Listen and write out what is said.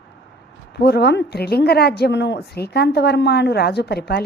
పూర్వం త్రిలింగ రాజ్యమును శ్రీకాంతవర్మ అను రాజు.